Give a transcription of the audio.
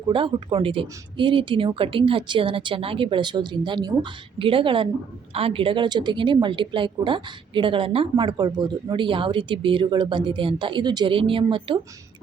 ಕೂಡ ಹುಟ್ಕೊಂಡಿದೆ. ಈ ರೀತಿ ನೀವು ಕಟಿಂಗ್ ಹಚ್ಚಿ ಅದನ್ನು ಚೆನ್ನಾಗಿ ಬೆಳೆಸೋದ್ರಿಂದ ನೀವು ಗಿಡಗಳನ್ನು ಆ ಗಿಡಗಳ ಜೊತೆಗೇ ಮಲ್ಟಿಪ್ಲೈ ಕೂಡ ಗಿಡಗಳನ್ನು ಮಾಡ್ಕೊಳ್ಬೋದು. ನೋಡಿ ಯಾವ ರೀತಿ ಬೇರುಗಳು ಬಂದಿದೆ ಅಂತ. ಇದು ಜೆರೇನಿಯಂ ಮತ್ತು.